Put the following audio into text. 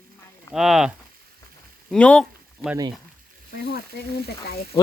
ยกมานี่ ไปฮอดแต่อื่นแต่ไกล